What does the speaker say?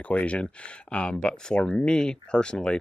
equation. But for me personally,